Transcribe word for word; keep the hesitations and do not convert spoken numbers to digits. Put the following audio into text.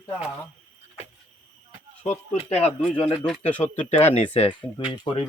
সত্তর টাকা দুইজনে ঢুকতে সত্তর টাকা নিছে, কিন্তু এই পরিবার।